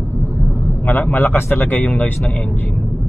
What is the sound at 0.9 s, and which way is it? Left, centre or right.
A man's voice, left.